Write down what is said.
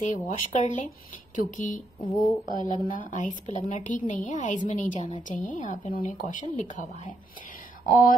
Wash कर लें, क्योंकि वो लगना आइज़ पे लगना ठीक नहीं है, आइज़ में नहीं जाना चाहिए। यहाँ पे उन्होंने कॉशन लिखा हुआ है। और।